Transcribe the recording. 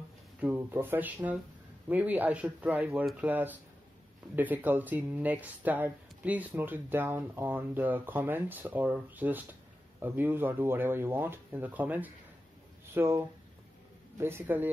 to professional. Maybe I should try world class difficulty next time. Please note it down on the comments or just views or do whatever you want in the comments. So basically,